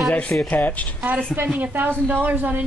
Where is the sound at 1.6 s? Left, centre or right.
Right.